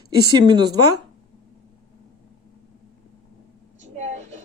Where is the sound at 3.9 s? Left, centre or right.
Right.